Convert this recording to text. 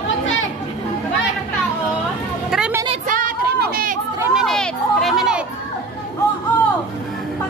3 minutes ha! 3 minutes! 3 minutes! 3 minutes! Oo!